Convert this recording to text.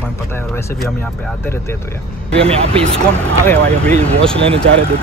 हमें पता है, और वैसे भी हम यहाँ पे आते रहते हैं। तो यार अभी हम यहाँ पे इस्कॉन आ गए भाई, अभी वॉच लेने जा रहे हैं।